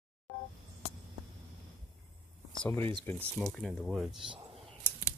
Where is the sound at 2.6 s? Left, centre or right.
Centre.